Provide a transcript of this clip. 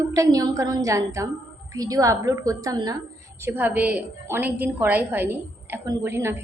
টুকটাক নিয়মকানুন জানতাম, ভিডিও আপলোড করতাম না, সেভাবে অনেক দিন করাই হয়নি। এখন বলি না।